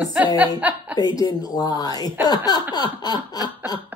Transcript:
Say they didn't lie.